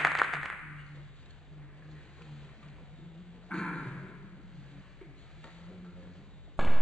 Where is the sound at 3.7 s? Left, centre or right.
Left.